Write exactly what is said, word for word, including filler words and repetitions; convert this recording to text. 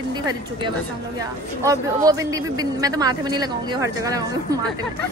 बिंदी खरीद चुके हैं बस हम लोग यहाँ। और वो बिंदी भी बिंदी, मैं तो माथे में नहीं लगाऊंगी, हर जगह लगाऊंगी माथे में।